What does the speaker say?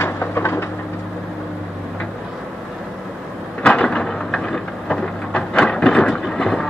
(no speech)